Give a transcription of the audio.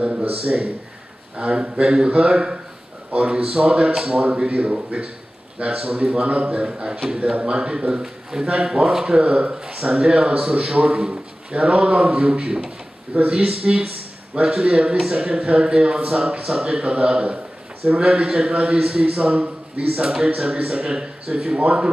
Was saying, and when you heard or you saw that small video, which that's only one of them, actually there are multiple. In fact, what Sanjay also showed you, they are all on YouTube, because he speaks virtually every second, third day on some subject or the other. Similarly, Chetraji speaks on these subjects every second. So if you want to